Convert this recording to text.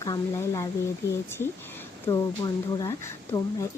গামলায় লাগিয়ে দিয়েছি। তো বন্ধুরা, তোমরা